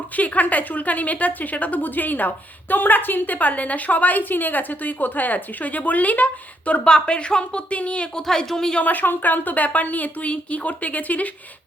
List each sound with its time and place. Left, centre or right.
0.2 s a woman's voice: left
6.8 s a woman's voice: centre
8.1 s a woman's voice: centre
8.8 s a woman's voice: left